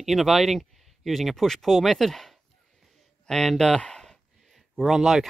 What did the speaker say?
Innovating using a push-pull method, and we're on low.